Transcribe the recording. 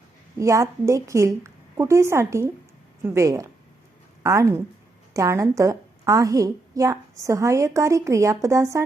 यात देखील कुठेसाठी वेअर आणि त्यानंतर आहे या सहाय्यकारी क्रियापदासाठी.